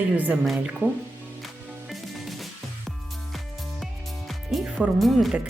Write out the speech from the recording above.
Даю земельку і формую.